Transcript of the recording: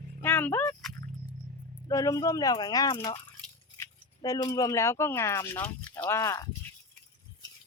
งามเบิด โดยรวมๆแล้วก็งามเนาะ โดยรวมๆแล้วก็งามเนาะแต่ว่า